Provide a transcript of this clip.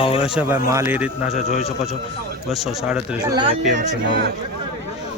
હવે છે ભાઈ, માલ એ રીતના છે, જોઈ શકો છો. 237 રૂપિયા એપીએમસી મહુવા.